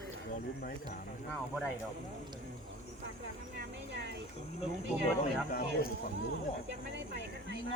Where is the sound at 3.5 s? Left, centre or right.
Right.